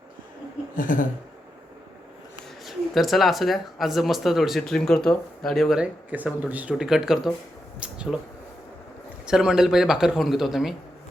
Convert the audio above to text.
तर चला, असू द्या. आज मस्त थोडीशी ट्रिम करतो दाढी वगैरे, केस पण थोडीशी छोटी कट करतो. चलो सर मंडळी, पहिले भाकर खाऊन घेतो होतो मी.